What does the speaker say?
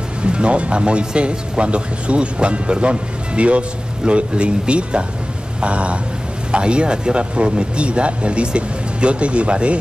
¿No? A Moisés, cuando Dios le invita a ir a la tierra prometida, él dice: yo te llevaré.